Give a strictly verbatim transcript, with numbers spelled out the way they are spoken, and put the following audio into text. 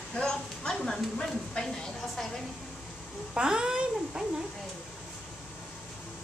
เออมันมันมันไปไหนเอาใส่ไว้นี่ ไปมันไปไหน เออ